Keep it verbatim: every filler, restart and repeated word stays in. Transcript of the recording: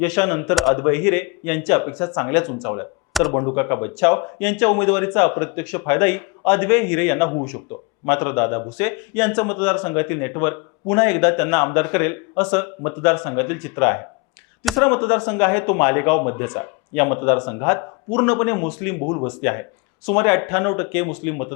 यशानंतर अद्वय हिरे यांच्या अपेक्षा चांगल्याच उंचावल्या. तर बंडूकाका बच्छाव यांच्या उमेदवारीचा अप्रत्यक्ष फायदाही अद्वय हिरे यांना होऊ शकतो. मात्र दादा भुसे यांचं मतदारसंघातील नेटवर्क पुन्हा एकदा त्यांना आमदार करेल असं मतदारसंघातील चित्र आहे. तिसरा मतदारसंघ आहे तो मालेगाव मध्यचा. या मतदारसंघात पूर्णपणे मुस्लिम बहुल वस्ती आहे. सुमारे अठ्ठ्याण्णव टक्के मुस्लिम.